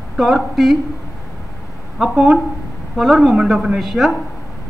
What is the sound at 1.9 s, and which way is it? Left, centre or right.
Speech, centre.